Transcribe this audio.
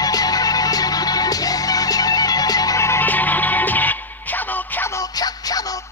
Come on, come on, come on.